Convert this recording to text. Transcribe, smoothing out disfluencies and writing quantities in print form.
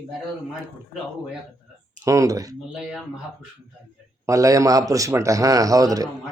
ಬೇರೆಯವ್ರು ಮಾಡಿ ಕೊಡ್ತಾರೆ, ಅವರು ಒಯ್ಯಾಕತ್ತಾರ. ಹ್ಞೂ ರೀ. ಮಲ್ಲಯ್ಯ ಮಹಾಪುರುಷ ಅಂತ ಅಂತೇಳಿ. ಮಲ್ಲಯ್ಯ ಮಹಾಪುರುಷ ಮಠ, ಹಾಂ, ಹೌದು ರೀ. ನಾವು.